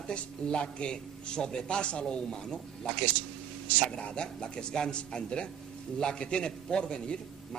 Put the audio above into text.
La que sobrepasa lo humano, la que es sagrada, la que es ganz andere, la que tiene porvenir.